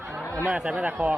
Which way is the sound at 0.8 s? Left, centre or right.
Right.